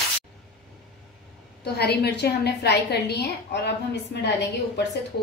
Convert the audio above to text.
तो हरी मिर्चें हमने फ्राई कर ली हैं और अब हम इसमें डालेंगे ऊपर से।